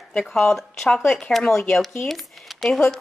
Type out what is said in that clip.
They're called chocolate caramel Yokies. They look